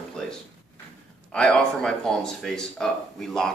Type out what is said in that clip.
In place. I offer my palms face up. We lock.